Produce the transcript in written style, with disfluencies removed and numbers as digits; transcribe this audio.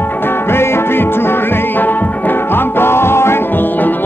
May be too late. I'm going.